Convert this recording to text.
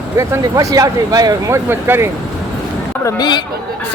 2-3 દી પછી આવશે ભાઈ, મોજ મોજ કરી. આપણે બી.